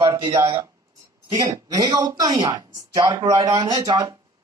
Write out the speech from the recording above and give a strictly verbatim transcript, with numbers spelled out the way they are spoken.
बढ़ते जाएगा, ठीक है ना, रहेगा उतना ही आयन, चार क्लोराइड आयन है, चार।